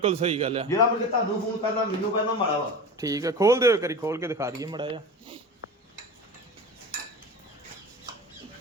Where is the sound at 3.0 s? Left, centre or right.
Centre.